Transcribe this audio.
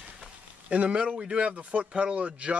In the middle we do have the foot pedal adjust.